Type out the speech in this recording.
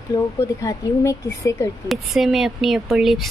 लोगों को दिखाती हूँ मैं किससे करती हूँ। इससे मैं अपनी अपर लिप्स।